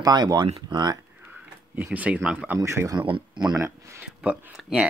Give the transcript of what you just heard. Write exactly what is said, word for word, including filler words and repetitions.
Buy one, right? You can see his mouth. I'm going to show you something one, one minute. But yeah.